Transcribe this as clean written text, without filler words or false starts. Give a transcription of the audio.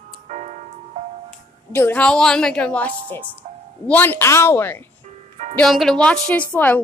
Dude, how long am I gonna watch this? 1 hour. Dude, I'm gonna watch this for